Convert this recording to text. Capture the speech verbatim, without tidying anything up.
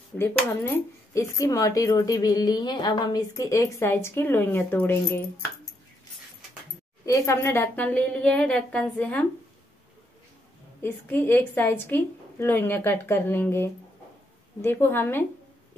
देखो हमने इसकी मोटी रोटी बेल ली है। अब हम इसकी एक साइज की लोइयां तोड़ेंगे। एक हमने ढक्कन ले लिया है, ढक्कन से हम इसकी एक साइज की लोइयां कट कर लेंगे। देखो हमें।